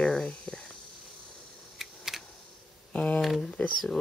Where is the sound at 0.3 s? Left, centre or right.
Left.